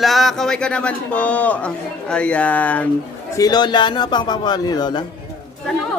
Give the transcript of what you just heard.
Lola, kaway ka naman po. Ayan. Si Lola, ano pang pangalan ni Lola?